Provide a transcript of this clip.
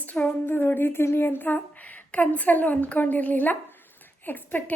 ಅಷ್ಟೊಂದು ದುಡಿತೀನಿ ಅಂತ ಕನಸಲ್ಲೂ ಅಂದ್ಕೊಂಡಿರಲಿಲ್ಲ. ಎಕ್ಸ್ಪೆಕ್ಟೇ.